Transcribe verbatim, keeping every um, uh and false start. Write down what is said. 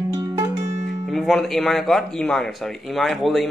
And move on to the A minor chord, E minor, sorry, E minor, hold the E